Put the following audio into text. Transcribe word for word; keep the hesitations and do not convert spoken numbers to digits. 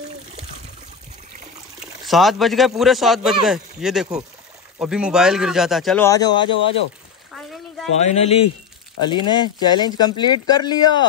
सात बज गए, पूरे सात बज गए। ये देखो अभी मोबाइल गिर जाता। चलो आ जाओ आ जाओ आ जाओ। फाइनली अली ने चैलेंज कंप्लीट कर लिया।